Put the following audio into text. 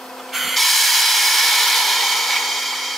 (no speech)